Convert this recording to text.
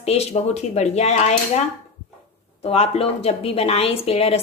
Test बहुत ही बढ़िया आएगा। तो आप लोग जब भी बनाएं इस पेड़ा।